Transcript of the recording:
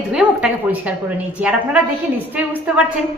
ধুয়ে মুখটাকে পরিষ্কার করে নিয়েছি। আর আপনারা দেখে নিশ্চয়ই বুঝতে পারছেন।